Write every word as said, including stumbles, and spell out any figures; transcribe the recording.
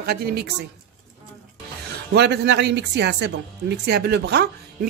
غادي نميكسي. Voilà البنات، هنا غادي نميكسيها، c'est bon، نميكسيها ب le bras.